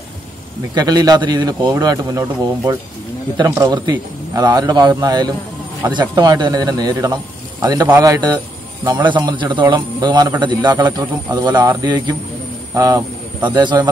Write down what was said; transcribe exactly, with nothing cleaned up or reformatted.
നിക്കക്കള്ളിയില്ലാത്ത രീതിയിൽ കോവിഡുമായിട്ട് മുന്നോട്ട് പോകുമ്പോൾ ഇത്തരം പ്രവൃത്തി അത് ആരുടെ ഭാഗത്തുനിന്നായാലും അത് ശക്തമായിട്ട് തന്നെ ഇതിനെ നേരിടണം. അതിന്റെ ഭാഗമായിട്ട് നമ്മളെ സംബന്ധിച്ചിടത്തോളം ബഹുമാനപ്പെട്ട ജില്ലാ കളക്ടർക്കും അതുപോലെ ആർ ഡി ഒക്കും തദ്ദേശ സ്വയംഭരണ.